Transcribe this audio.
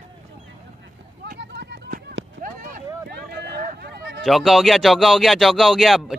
चौका हो गया, चौका हो गया, चौका हो गया।